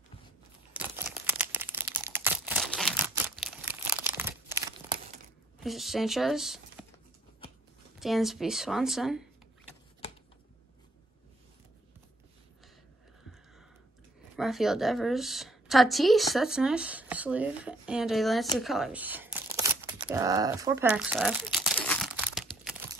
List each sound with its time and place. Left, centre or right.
0.7 s crumpling: centre
5.6 s speech: centre
8.0 s a woman's voice: centre
14.3 s a woman's voice: centre
18.6 s groan: centre